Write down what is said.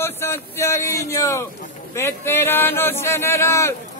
Santiaguiño, veterano xeneral.